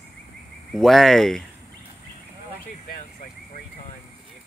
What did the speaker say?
Way. I literally bounced like 3 times.